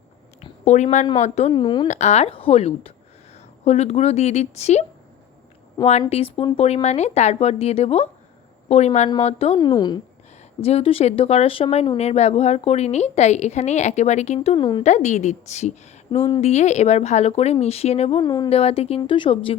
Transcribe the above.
পরিমাণ মতো নুন আর হলুদ। হলুদ গুঁড়ো দিয়ে দিচ্ছি 1 টিস্পুন পরিমাণে। তারপর দিয়ে দেব পরিমাণ মতো নুন। যেহেতু সেদ্ধ করার সময় নুনের ব্যবহার করিনি, তাই এখানেই একেবারে কিন্তু নুনটা দিয়ে দিচ্ছি। নুন দিয়ে এবার ভালো করে মিশিয়ে নেব। নুন দেওয়াতে কিন্তু সবজি।